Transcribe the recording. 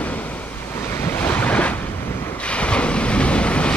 (no speech)